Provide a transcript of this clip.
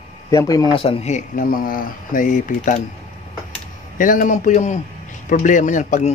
Yan po yung mga sanhi ng mga naiipitan. Yan lang naman po yung problema niyan pag